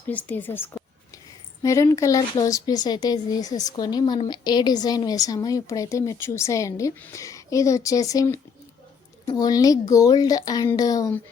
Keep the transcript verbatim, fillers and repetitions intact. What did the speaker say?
Piece తీసేసుకో maroon colour blouse piece అయితే తీసేసుకొని మనం ఏ డిజైన్ వేసామో ఇప్పుడైతే మీరు చూసేయండి. ఇది వచ్చేసి only gold and.